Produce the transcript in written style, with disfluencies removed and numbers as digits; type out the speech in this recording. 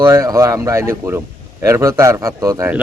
হয় আমরা আইলে করুম, এরপরে তো আর পাত্তা থাকে না।